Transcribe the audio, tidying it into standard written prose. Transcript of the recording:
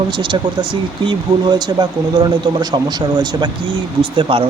চেষ্টা করতেছি কি ভুল হয়েছে বা কোনো ধরনের তোমার সমস্যা রয়েছে বা কি বুঝতে পারো।